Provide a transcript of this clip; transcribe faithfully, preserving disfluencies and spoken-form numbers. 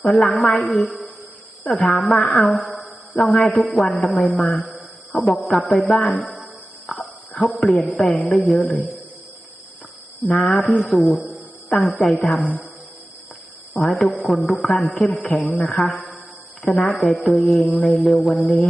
วันหลังมาอีก เราถามมาเอา ร้องไห้ทุกวันทำไมมาเขาบอกกลับไปบ้าน เขาเปลี่ยนแปลงได้เยอะเลย นะพิสูจน์ตั้งใจทำ ขอให้ทุกคนทุกท่านเข้มแข็งนะคะ ชนะใจตัวเองในเร็ววันนี้